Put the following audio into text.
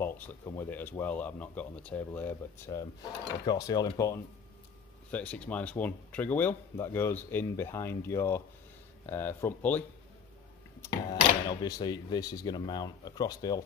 Bolts that come with it as well I've not got on the table here, but of course the all-important 36-1 trigger wheel that goes in behind your front pulley, and then obviously this is going to mount across the